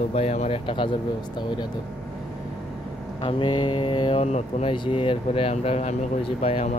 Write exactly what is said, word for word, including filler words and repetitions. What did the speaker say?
ভাই আমার একটা কাজের ব্যবস্থা কইরা দাও, আমি নতুন আইছি। এরপরে আমরা আমি কইছি ভাই আমার।